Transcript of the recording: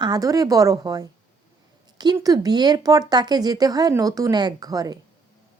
আদরে বড় হয়, কিন্তু বিয়ের পর তাকে যেতে হয় নতুন এক ঘরে।